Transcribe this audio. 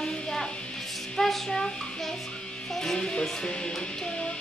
The special place.